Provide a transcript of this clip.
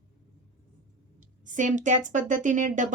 Same त्याच पद्धतीने double.